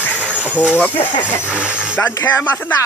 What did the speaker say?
โอ้โหครับ ดันแคมาสนาม